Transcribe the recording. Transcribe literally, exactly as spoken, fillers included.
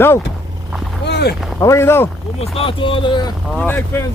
Daw! Hey, How are you daw? Kumusta to all the Ah. Pinoy fans?